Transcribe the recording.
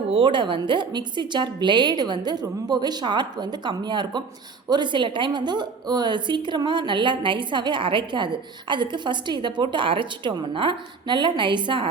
ஓடை வந்து mixie jar blade வந்து ரொம்பவே ஷார்ப் வந்து கம்மியாக இருக்கும். ஒரு சில டைம் வந்து சீக்கிரமாக நல்லா நைஸாகவே அரைக்காது. அதுக்கு ஃபஸ்ட்டு இதை போட்டு அரைச்சிட்டோம்னா நல்லா நைஸாக.